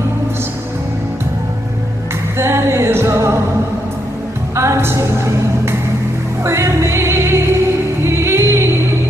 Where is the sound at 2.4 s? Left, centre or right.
Right.